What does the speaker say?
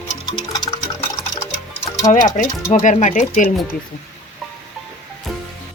હવે આપણે વઘાર માટે તેલ મૂકીશું.